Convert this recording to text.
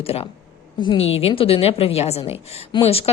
Ні, він туди не прив'язаний. Мишка.